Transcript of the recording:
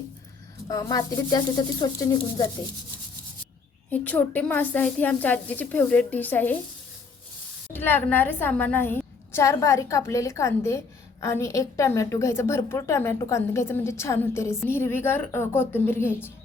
माती बिती असली तर ती स्वच्छ निघून जाते. हे छोटे मासे आहेत, हे आमच्या आजीची फेवरेट डिश आहे. लागणारे सामान आहे 4 बारीक कापलेले कांदे आणि एक टमॅटो घ्यायचा. भरपूर टमॅटो कांदे घ्यायचा म्हणजे छान होते रेसिपी. हिरवीगार कोथिंबीर घ्यायची.